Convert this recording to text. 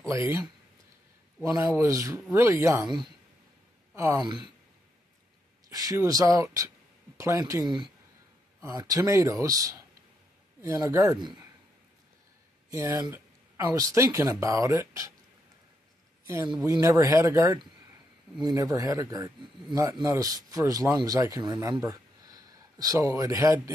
When I was really young, she was out planting tomatoes in a garden. And I was thinking about it, and we never had a garden. We never had a garden. Not as for as long as I can remember. So it